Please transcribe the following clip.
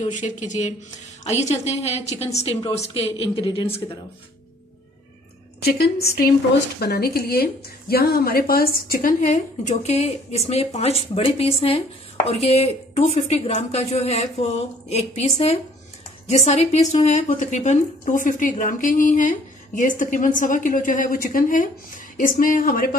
और शेयर कीजिए। आइए चलते हैं chicken steam roast के इंग्रेडिएंट्स की तरफ। Chicken steam roast बनाने के लिए यहाँ हमारे पास चिकन है जो कि इसमें 5 बड़े पीस हैं और ये 250 ग्राम का जो है वो एक पीस है। ये सारे पीस जो हैं वो तकरीबन 250 ग्राम के ही हैं। ये तकरीबन 1.25 किलो जो है वो चिकन है। इसमें हमारे पास।